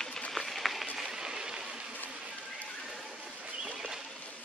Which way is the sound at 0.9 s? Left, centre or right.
Centre.